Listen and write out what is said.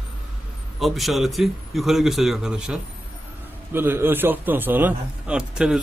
Up işareti yukarı gösterecek arkadaşlar. Böyle ölçü aldıktan sonra artık televizyon.